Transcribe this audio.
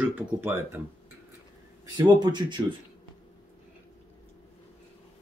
Покупает там. Всего по чуть-чуть.